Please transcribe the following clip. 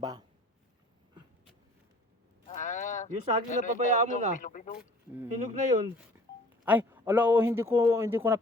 Ba? Ah. Yung saging na pabayaan mo na. Bilo-bilo. Hinog na yun. Ay, ala, oh, hindi ko na.